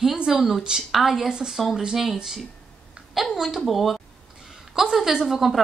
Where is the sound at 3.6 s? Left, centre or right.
Centre.